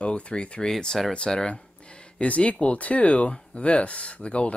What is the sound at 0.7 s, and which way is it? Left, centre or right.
Speech, centre.